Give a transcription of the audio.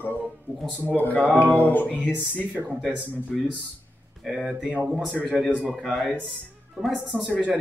O consumo local, em Recife acontece muito isso. Tem algumas cervejarias locais, por mais que são cervejarias